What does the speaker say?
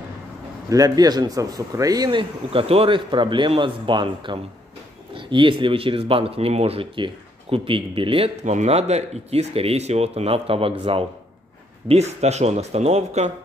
Для беженцев с Украины, у которых проблема с банком. Если вы через банк не можете купить билет, вам надо идти, скорее всего, на автовокзал. Бисташон остановка.